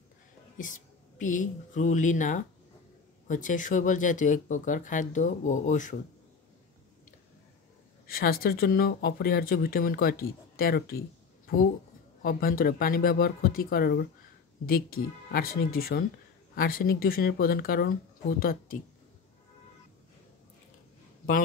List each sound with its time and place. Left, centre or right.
0.6 s speech: left
8.1 s speech: left
12.2 s speech: left